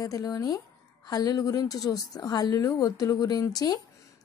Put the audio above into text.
తరగతిలోని హల్లుల గురించి హల్లులు ఒత్తుల గురించి.